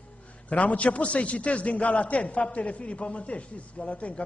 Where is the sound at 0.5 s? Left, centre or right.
Left.